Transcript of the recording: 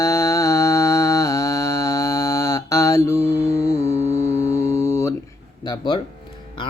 আলুন। তারপর।